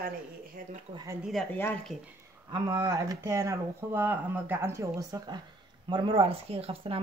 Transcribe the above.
Ii ahayd. Marka waxaan diidaa ciyaalkii ama cabitaana lagu qubaa ama gacantii oo wasaq ah, marmar waa la iskaga qabsanaa.